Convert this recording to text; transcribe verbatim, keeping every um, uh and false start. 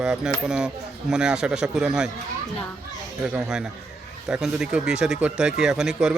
আপনার কোনো মনে আশা টাশা পূরণ হয়? না। এরকম হয় না। তো এখন যদি কেউ বিয়ে শাদী করতে হয় কি এখনই করবে?